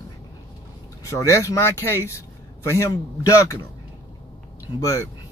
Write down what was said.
So that's my case for him ducking him. But